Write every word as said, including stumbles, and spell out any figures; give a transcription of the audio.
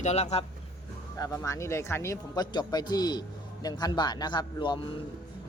ต้อนรับครับ ก็ประมาณนี้เลยคันนี้ผมก็จบไปที่ หนึ่งพัน บาทนะครับ รวม